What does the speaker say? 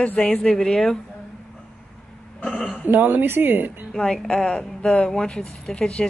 Zane's new video? No, let me see it. Like, the one for the 50 Shades.